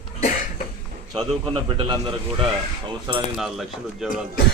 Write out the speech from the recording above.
చదువుకున్న బిడ్డలందరూ కూడా సంవత్సరానికి 4 లక్షల ఉద్యోగాలు.